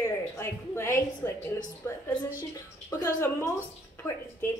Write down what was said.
Your legs in a split position, because the most important thing